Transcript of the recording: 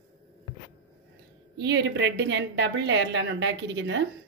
ഈ ഒരു ബ്രെഡ് ഞാൻ ഡബിൾ ലെയറിലാണ് ഉണ്ടാക്കിയിരിക്കുന്നത്.